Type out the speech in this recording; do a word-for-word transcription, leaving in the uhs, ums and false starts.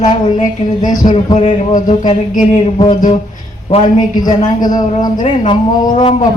ಉಲ್ಲೇಖ ಇದೆ. ಸುರಪುರ ಇರ್ಬೋದು, ಕರಗಿರಿ ಇರ್ಬೋದು, ವಾಲ್ಮೀಕಿ ಜನಾಂಗದವರು ಅಂದರೆ ನಮ್ಮವರು ಎಂಬ.